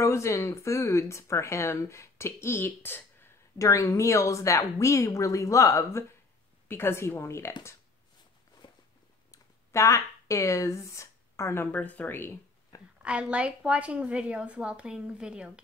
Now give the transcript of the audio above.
Frozen foods for him to eat during meals that we really love because he won't eat it. That is our number 3. I like watching videos while playing video games.